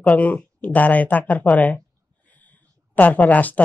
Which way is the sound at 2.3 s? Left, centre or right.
Centre.